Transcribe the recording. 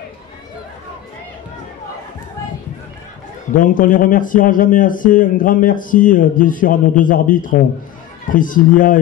Donc on les remerciera jamais assez. Un grand merci bien sûr à nos deux arbitres, Priscilla.